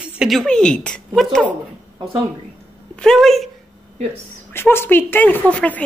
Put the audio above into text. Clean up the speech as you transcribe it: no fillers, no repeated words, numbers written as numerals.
Did you eat? What the? I was hungry. Really? Yes. We're supposed to be thankful for things.